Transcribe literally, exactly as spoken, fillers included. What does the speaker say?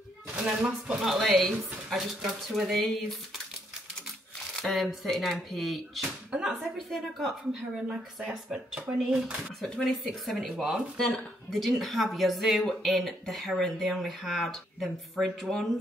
And then last but not least, I just grabbed two of these, um, thirty-nine p each. And that's everything I got from Heron. Like I say, I spent twenty, I spent twenty-six seventy-one. Then they didn't have Yazoo in the Heron, they only had them fridge ones.